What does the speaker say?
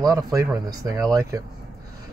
A lot of flavor in this thing. I like it.